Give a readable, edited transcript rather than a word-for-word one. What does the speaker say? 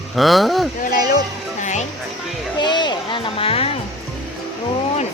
เจออะไรลูก ไหน เท่นั่นละมั้ง นู่น